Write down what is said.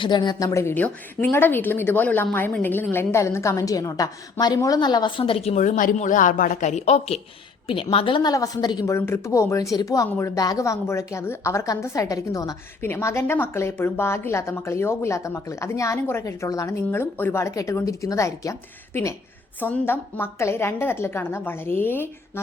ഇതാണ് നമ്മുടെ വീഡിയോ. നിങ്ങളുടെ വീട്ടിലും ഇതുപോലുള്ള അമ്മായിമ്മ ഉണ്ടെങ്കിൽ നിങ്ങൾ എന്തായാലും ഒന്ന് കമന്റ് ചെയ്യണം കേട്ടോ. മരുമോള് നല്ല വസ്ത്രം ധരിക്കുമ്പോഴും മരുമോള് ആർഭാടക്കാരി, ഓക്കെ. പിന്നെ മകൾ നല്ല വസ്ത്രം ധരിക്കുമ്പോഴും ട്രിപ്പ് പോകുമ്പോഴും ചെരുപ്പ് വാങ്ങുമ്പോഴും ബാഗ് വാങ്ങുമ്പോഴൊക്കെ അത് അവർക്ക് അന്തസ്സായിട്ടായിരിക്കും തോന്നുക. പിന്നെ മകന്റെ മക്കളെ എപ്പോഴും ഭാഗ്യമില്ലാത്ത മക്കൾ, യോഗമില്ലാത്ത മക്കൾ, അത് ഞാനും കുറേ കേട്ടിട്ടുള്ളതാണ്, നിങ്ങളും ഒരുപാട് കേട്ടുകൊണ്ടിരിക്കുന്നതായിരിക്കാം. പിന്നെ സ്വന്തം മക്കളെ രണ്ട് തരത്തിൽ കാണുന്ന വളരെ